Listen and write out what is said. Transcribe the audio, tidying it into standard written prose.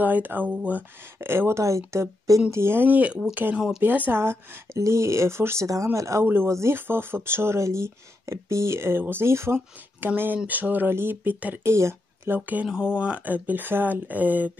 أو وضعت بنت يعني، وكان هو بيسعى لفرصة عمل أو لوظيفة، فبشارة ليه بوظيفة، كمان بشارة ليه بالترقية لو كان هو بالفعل.